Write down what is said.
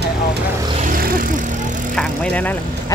Khang mấy nè nè.